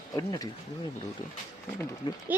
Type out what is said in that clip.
என்னடி?